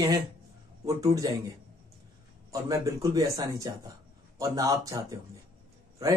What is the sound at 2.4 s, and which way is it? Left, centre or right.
Speech, centre.